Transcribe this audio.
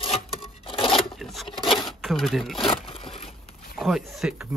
It's covered in quite thick